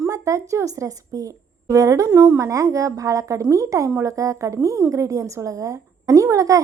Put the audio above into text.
ಮತ್ತು juice recipe. ಇವೆರಡನ್ನೂ ಮನ್ಯಾಗ ಭಾಳ ಕಡಿಮೆ ಟೈಮ್ ಒಳಗೆ, ಕಡಿಮೆ ಇಂಗ್ರೀಡಿಯೆಂಟ್ಸ್ ಒಳಗೆ, ಮನೆ ಒಳಗೆ.